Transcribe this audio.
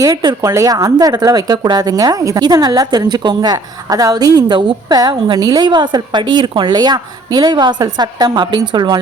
கேட்டு இருக்கும் இல்லையா, அந்த இடத்துல வைக்கக்கூடாதுங்க. இதை நல்லா தெரிஞ்சுக்கோங்க. அதாவது இந்த உப்பை உங்கள் நிலைவாசல் படி இருக்கும் இல்லையா, நிலைவாசல் சட்டம் அப்படின்னு சொல்லுவோம்.